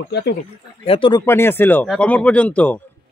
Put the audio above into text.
এতটুকু পানি আছিল কোমর পর্যন্ত।